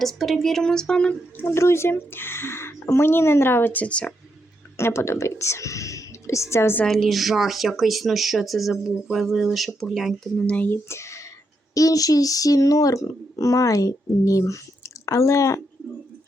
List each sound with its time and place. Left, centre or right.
0.0 s a woman's voice: centre
1.4 s speech: left
3.7 s a woman's voice: left
4.8 s speech: left
6.8 s speech: centre
10.4 s a woman's voice: centre
10.7 s speech: left
11.7 s speech: left